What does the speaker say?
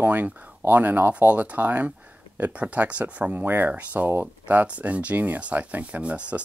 Going on and off all the time, it protects it from wear. So that's ingenious, I think, in this system.